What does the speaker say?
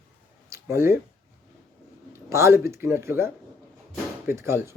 మళ్ళీ పాలు పితికినట్లుగా పితకాలి.